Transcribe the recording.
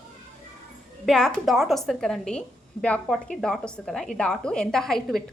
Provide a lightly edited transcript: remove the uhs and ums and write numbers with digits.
Back dot వస్తుంది కదండి, back పార్ట్కి డాట్ వస్తుంది కదా, ఈ డాట్ ఎంత హైట్.